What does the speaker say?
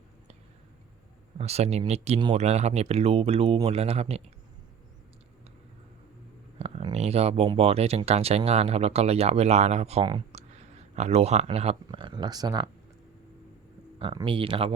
สนิมนี่กินหมดแล้วนะครับนี่เป็นรูเป็นรูหมดแล้วนะครับนี่ อันนี้ก็บ่งบอกได้ถึงการใช้งานนะครับ แล้วก็ระยะเวลานะครับของ โลหะนะครับ ลักษณะ มีดนะครับ